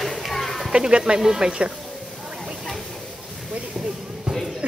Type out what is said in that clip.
Can you move my chair? Wait, wait.